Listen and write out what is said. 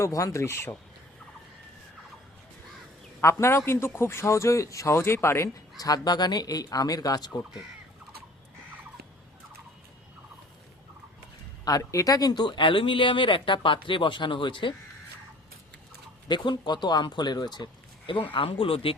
মনোলোভন দৃশ্য। আপনারাও কিন্তু খুব সহজেই পারেন ছাদ বাগানে এই আমের গাছ করতে। আর এটা কিন্তু অ্যালুমিনিয়ামের একটা পাত্রে বসানো হয়েছে। দেখুন কত আম ফলে রয়েছে এবং আমগুলো।